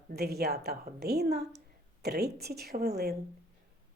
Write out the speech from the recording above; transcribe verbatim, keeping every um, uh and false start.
Дев'ята година тридцять хвилин.